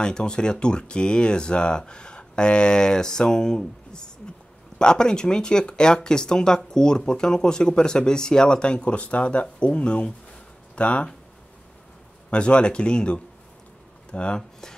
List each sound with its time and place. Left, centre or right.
0.0 s speech: centre
12.3 s speech: left